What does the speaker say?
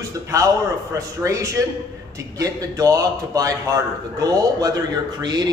The power of frustration to get the dog to bite harder. The goal, whether you're creating